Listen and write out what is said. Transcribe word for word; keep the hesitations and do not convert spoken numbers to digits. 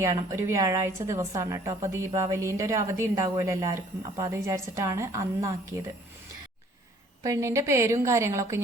ഒരു വ്യാഴാഴ്ച ദിവസമാണ് കേട്ടോ. അപ്പോൾ ദീപാവലീന്റെ ഒരു അവധി ഉണ്ടാകുമല്ലോ എല്ലാവർക്കും. അപ്പോൾ അത് വിചാരിച്ചിട്ടാണ് അന്നാക്കിയത്. പെണ്ണിന്റെ പേരും കാര്യങ്ങളൊക്കെ.